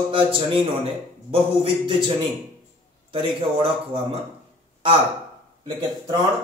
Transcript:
જનીનોને બહુવિધ જનીન તરીકે ઓળખવામાં આવે, એટલે કે ત્રણ.